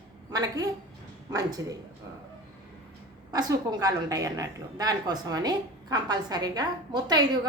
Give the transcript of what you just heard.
మనకి మంచిది. పసుపు కుంకాలు ఉంటాయి అన్నట్లు. దానికోసమని కంపల్సరీగా ముత్తైదుగా.